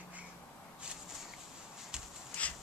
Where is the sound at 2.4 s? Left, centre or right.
Centre.